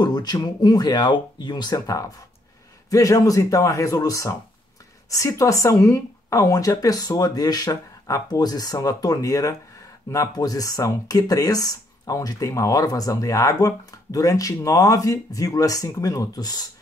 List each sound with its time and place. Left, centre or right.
0.0 s speech: left